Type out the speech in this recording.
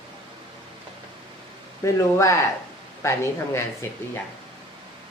ไม่รู้ว่าป่านนี้ทำงานเสร็จหรือยัง